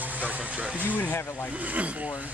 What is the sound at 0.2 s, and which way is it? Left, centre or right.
Music, right.